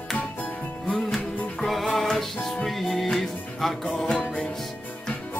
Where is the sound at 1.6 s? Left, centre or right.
Centre.